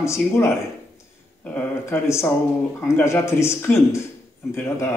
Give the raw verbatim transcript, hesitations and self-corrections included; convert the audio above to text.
Singulare, care s-au angajat riscând în perioada.